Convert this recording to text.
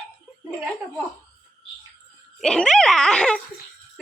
എന്താടാ?